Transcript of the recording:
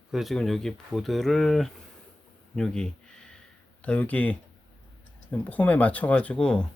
그래서 지금 여기 보드를 여기 다 여기 홈에 맞춰 가지고.